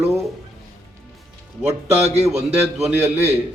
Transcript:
ಒಟ್ಟಾಗಿ ಒಂದೇ ಧ್ವನಿಯಲ್ಲಿ.